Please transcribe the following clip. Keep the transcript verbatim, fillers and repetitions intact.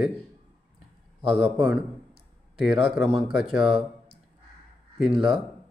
आज आपण तेरा क्रमांकाच्या पिनला.